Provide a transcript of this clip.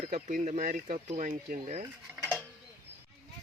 Cup இந்த மாதிரி cup வாங்கிக்கோங்க.